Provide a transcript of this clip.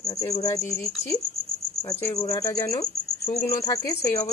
গাছের গোড়ায় দিয়ে দিচ্ছি। গাছের গোড়াটা যেন শুকনো থাকে সেই অবস্থা।